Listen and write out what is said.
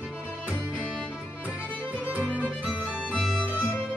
(no speech)